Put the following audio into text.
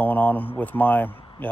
Going on with my